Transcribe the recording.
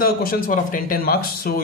The questions were of 10 marks, so